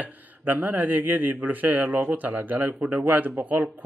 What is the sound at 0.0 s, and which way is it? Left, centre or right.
Speech, right.